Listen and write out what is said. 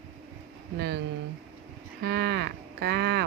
1 5 9